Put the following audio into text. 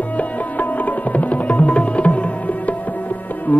(no speech)